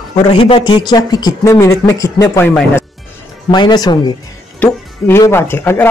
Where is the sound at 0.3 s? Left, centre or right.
Left.